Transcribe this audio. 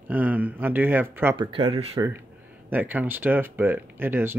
I do have proper cutters for that kind of stuff, but it is